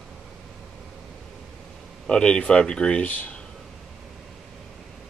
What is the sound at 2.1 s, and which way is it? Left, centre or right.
Speech, centre.